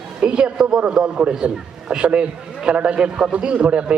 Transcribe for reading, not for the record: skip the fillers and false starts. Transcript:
এই যে এত বড় দল করেছেন, আসলে খেলাটাকে কতদিন ধরে আপনি?